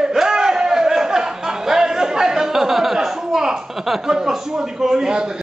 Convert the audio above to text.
Colpa sua, colpa sua di quello lì.